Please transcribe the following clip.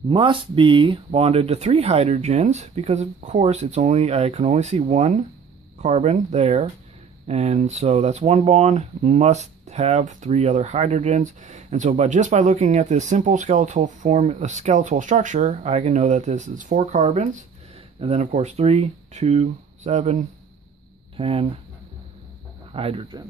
must be bonded to three hydrogens because of course I can only see one carbon there, and so that's one bond, must have three other hydrogens. And so just by looking at this simple skeletal structure, I can know that this is four carbons, and then of course 3, 2, 7, 10 hydrogens.